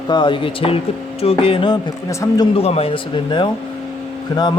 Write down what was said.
아까 이게 제일 끝쪽에는 100분의 3 정도가 마이너스 됐네요. 그나마.